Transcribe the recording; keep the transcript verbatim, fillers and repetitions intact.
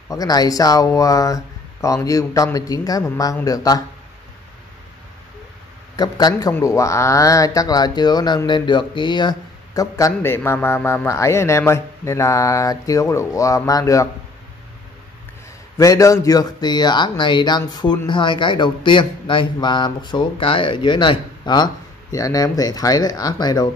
Còn cái này sao còn dư một trăm mười chín cái mà mang không được ta? Cấp cánh không đủ à, chắc là chưa có nâng lên được cái cấp cánh để mà mà mà mà ấy anh em ơi, nên là chưa có đủ mang được. Về đơn dược thì ác này đang full hai cái đầu tiên đây và một số cái ở dưới này đó, thì anh em có thể thấy đấy, ác này đầu.